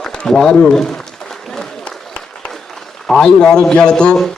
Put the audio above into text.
వారు ఆయురారోగ్యాలతో.